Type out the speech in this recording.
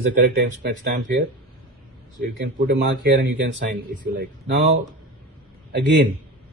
The correct time stamp here. So you can put a mark here and you can sign if you like. Now again,